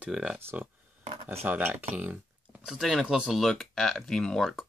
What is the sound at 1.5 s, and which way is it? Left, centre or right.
Speech, right.